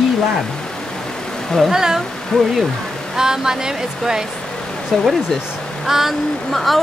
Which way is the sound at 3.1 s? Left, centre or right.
Centre.